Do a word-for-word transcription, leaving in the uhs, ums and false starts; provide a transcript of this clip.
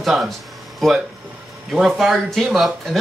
Sometimes, but you wanna fire your team up, and then.